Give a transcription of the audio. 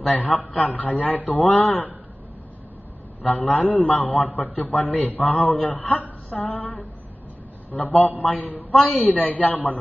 ໄດ້ຮັບການຂະຫຍາຍຕົວ. ດັ່ງນັ້ນ ມາຮອດປັດຈຸບັນນີ້ ພວກເຮົາຍັງຮັກສາລະບອບໃໝ່ໄວ້ໄດ້ຢ່າງໝັ້ນ